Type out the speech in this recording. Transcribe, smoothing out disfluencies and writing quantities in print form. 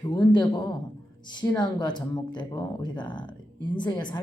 교훈되고 신앙과 접목되고 우리가 인생의